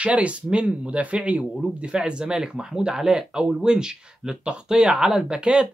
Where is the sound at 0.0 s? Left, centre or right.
Right.